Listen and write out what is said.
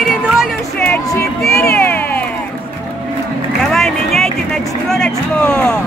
4-0 уже, 4. Давай, меняйте на четверочку.